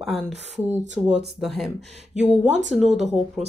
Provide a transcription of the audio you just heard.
and full towards the hem. You will want to know the whole process.